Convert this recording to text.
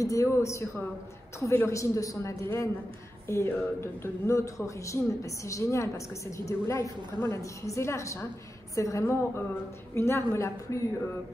Vidéo sur trouver l'origine de son ADN et de notre origine, c'est génial parce que cette vidéo-là, il faut vraiment la diffuser large, hein. C'est vraiment une arme la plus